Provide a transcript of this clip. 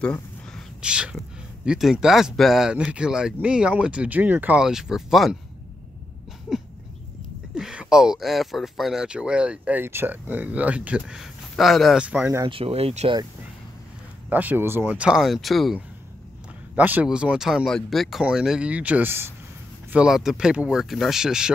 up. You think that's bad, nigga? Like me, I went to junior college for fun. Oh, and for the financial aid check. Fat ass financial aid check. That shit was on time too. That shit was on time like Bitcoin, nigga. You just fill out the paperwork and that shit show.